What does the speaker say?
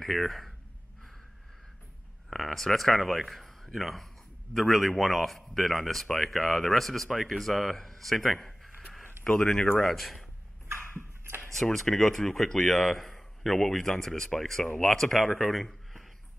Here. So that's kind of like, you know, the really one-off bit on this bike. The rest of this bike is same thing. Build it in your garage. So we're just going to go through quickly, you know, what we've done to this bike. So lots of powder coating.